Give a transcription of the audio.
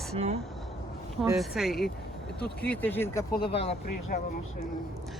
Ну, Ось. І тут квіти жінка поливала, приїжджала машиною.